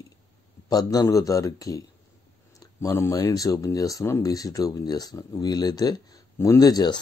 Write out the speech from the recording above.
14వ తారీఖుకి మనం mines open చేస్తున్నాం, BCT open చేస్తున్నాం. వీలైతే ముందే చేస్తాం.